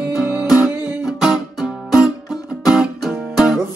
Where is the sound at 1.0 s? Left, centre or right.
Centre.